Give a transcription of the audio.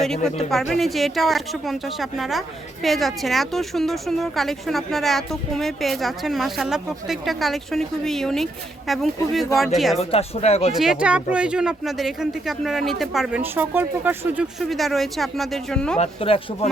তৈরি করতে পারবেন। এই যে এটাও 150-এ আপনারা পেয়ে যাচ্ছেন। এত সুন্দর সুন্দর কালেকশন আপনারা এত কমে পেয়ে যাচ্ছেন মাশাআল্লাহ। প্রত্যেকটা কালেকশনই খুবই ইউনিক এবং খুবই গর্জিয়াস। 400 টাকা গজের। যেটা প্রয়োজন আপনাদের এখান থেকে আপনারা নিতে পারবেন। সকল প্রকার সুযোগ সুবিধা রয়েছে আপনাদের জন্য। মাত্র 150।